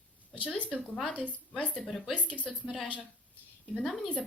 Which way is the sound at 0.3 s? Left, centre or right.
Left.